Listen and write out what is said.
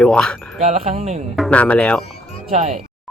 วะ การละครั้งหนึ่ง นานมาแล้ว ใช่